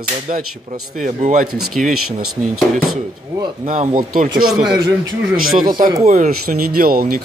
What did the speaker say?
Задачи, простые обывательские вещи нас не интересуют. Вот. Нам вот только черная жемчужина. Что-то такое, что не делал никто.